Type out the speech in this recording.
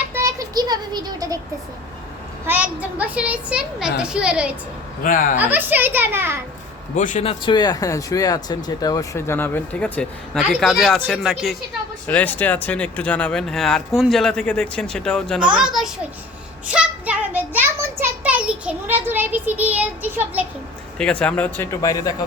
আপনারা এখন কিভাবে ভিডিওটা দেখতেছেন? হয় একজন বসে রয়েছেন, নয়তো শুয়ে রয়েছে। অবশ্যই জানান। বসে না শুয়ে শুয়ে আছেন সেটা অবশ্যই জানাবেন, ঠিক আছে? নাকি কাজে আছেন নাকি রেস্টে আছেন একটু জানাবেন। হ্যাঁ, আর কোন জেলা থেকে দেখছেন সেটাও জানাবেন। অবশ্যই সব জানাবেন, যেমন চাই তাই লিখেন, উড়া দুরা ABCD FG সব লেখেন। ঠিক আছে, আমরা হচ্ছে একটু বাইরে দেখা।